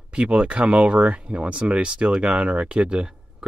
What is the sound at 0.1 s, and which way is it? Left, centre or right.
Speech, right.